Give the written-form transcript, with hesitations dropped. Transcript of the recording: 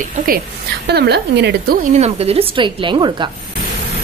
Okay, അപ്പൊ നമ്മൾ ഇങ്ങനെ എടുത്തു. ഇനി നമുക്കിതൊരു സ്ട്രേറ്റ് ലൈൻ കൊടുക്കാം.